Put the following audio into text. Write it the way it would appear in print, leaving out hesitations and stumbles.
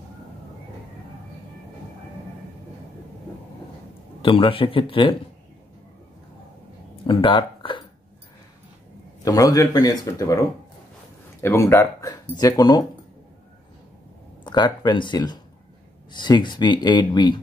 তোমরা সেক্ষেত্রে ডার্ক, তোমরাও gel pen use করতে পারো এবং ডার্ক যে কোনো কাঠ পেন্সিল 6B 8B।